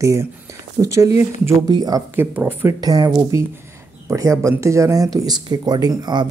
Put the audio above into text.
है। तो चलिए, जो भी आपके प्रॉफिट हैं वो भी बढ़िया बनते जा रहे हैं, तो इसके अकॉर्डिंग आप।